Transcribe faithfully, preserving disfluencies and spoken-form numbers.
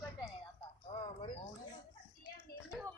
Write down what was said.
మరి.